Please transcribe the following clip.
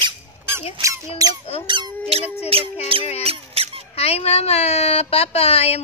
You look, oh, you look to the camera. Hi, Mama, Papa, I am